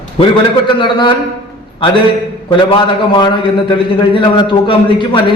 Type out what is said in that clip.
ഒരു കൊലക്കുറ്റം നടന്നാൽ അത് കൊലപാതകമാണ് എന്ന് തെളിഞ്ഞു കഴിഞ്ഞാൽ അവനെ തൂക്കാൻ വിധിക്കും, അല്ലെങ്കിൽ